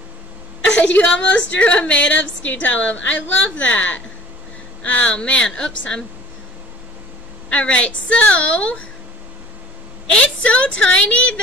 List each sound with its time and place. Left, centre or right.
0.9 s a woman's voice: left
7.4 s a woman's voice: left
10.1 s a woman's voice: left